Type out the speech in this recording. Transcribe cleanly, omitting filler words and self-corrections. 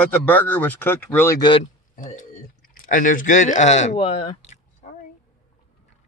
But the burger was cooked really good. And there's good. Ew. Sorry.